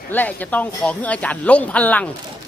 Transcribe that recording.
และจะต้องขอหื้ออาจ๋ารย์ลงพลัง